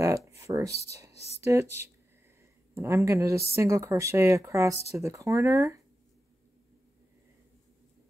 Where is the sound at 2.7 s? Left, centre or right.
Centre.